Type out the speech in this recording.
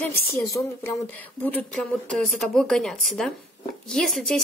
Прям все зомби прям вот будут прям вот за тобой гоняться, да? Если у тебя есть